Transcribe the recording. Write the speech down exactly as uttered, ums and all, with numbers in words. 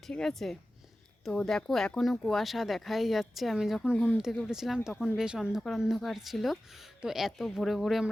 ঠিক আছে? তো দেখো এখনও কুয়াশা দেখাই যাচ্ছে। আমি যখন ঘুম থেকে উঠেছিলাম তখন বেশ অন্ধকার অন্ধকার ছিল। তো এত ভোরে ভোরে আমরা।